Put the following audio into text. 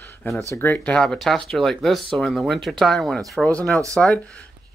And it's great to have a tester like this, so in the wintertime when it's frozen outside,